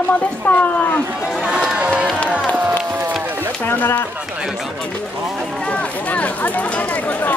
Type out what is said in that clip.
様でした。さようなら。